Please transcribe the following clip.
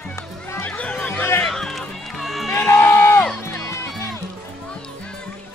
Middle!